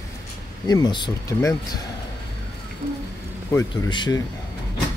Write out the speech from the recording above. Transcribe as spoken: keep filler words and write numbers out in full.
Има асортимент, който реши.